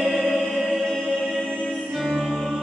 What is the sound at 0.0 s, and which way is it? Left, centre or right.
Music, centre.